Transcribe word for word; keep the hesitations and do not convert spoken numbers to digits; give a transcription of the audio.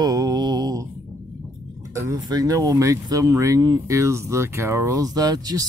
And the thing that will make them ring is the carols that you